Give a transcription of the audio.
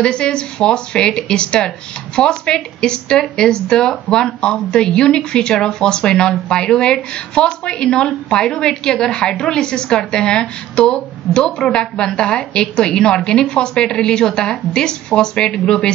This is phosphate ester. Phosphate ester is the one of the unique feature of phosphoenol pyruvate. Phosphoenol pyruvate की अगर hydrolysis करते हैं तो दो product बनता है, एक तो inorganic phosphate release होता है, this phosphate group is